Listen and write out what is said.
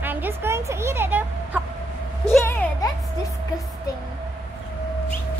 I'm just going to eat it though. Yeah, that's disgusting.